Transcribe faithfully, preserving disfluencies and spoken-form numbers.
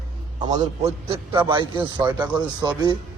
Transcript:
আমাদের প্রত্যেকটা বাইকে ছয়টা করে ছবি।